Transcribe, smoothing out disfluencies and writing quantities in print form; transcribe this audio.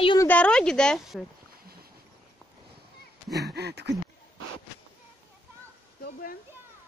На дороге, да? Чтобы?